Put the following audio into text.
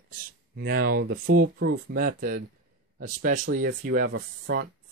Now, the foolproof method, especially if you have a front